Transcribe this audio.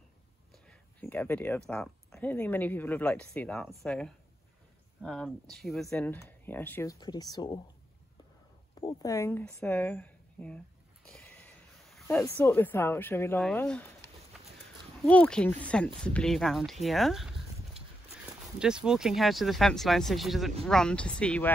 I didn't get a video of that. I don't think many people would like to see that. So she was in, yeah, she was pretty sore. Poor thing. So yeah. Let's sort this out, shall we, Lara? Walking sensibly round here. I'm just walking her to the fence line so she doesn't run to see where.